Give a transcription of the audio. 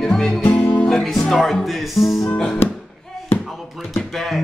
A minute, let me start this. I'ma bring it back.